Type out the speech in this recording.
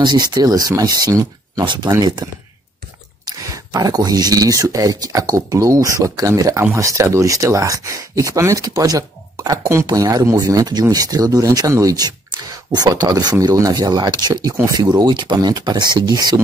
Estrelas, mas sim nosso planeta. Para corrigir isso, Eric acoplou sua câmera a um rastreador estelar, equipamento que pode acompanhar o movimento de uma estrela durante a noite. O fotógrafo mirou na Via Láctea e configurou o equipamento para seguir seu